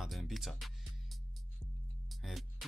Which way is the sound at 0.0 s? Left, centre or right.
Centre.